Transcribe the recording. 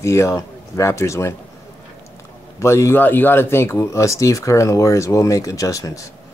The Raptors win. But you got to think Steve Kerr and the Warriors will make adjustments.